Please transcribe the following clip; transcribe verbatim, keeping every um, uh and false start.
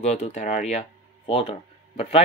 Go to Terraria folder. But right